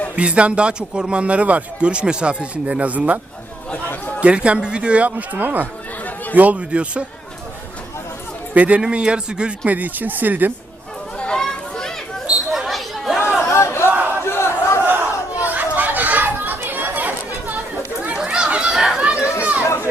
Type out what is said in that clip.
Bizden daha çok ormanları var. Görüş mesafesinde en azından. Gelirken bir video yapmıştım ama yol videosu. Bedenimin yarısı gözükmediği için sildim.